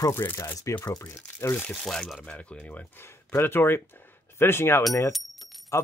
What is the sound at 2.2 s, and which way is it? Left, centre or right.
Speech, left.